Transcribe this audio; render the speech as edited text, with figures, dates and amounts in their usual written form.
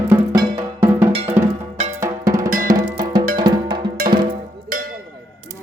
(no speech)